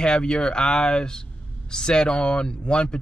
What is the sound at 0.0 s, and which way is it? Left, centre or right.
Speech, left.